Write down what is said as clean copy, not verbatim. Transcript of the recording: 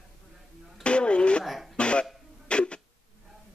Feeling.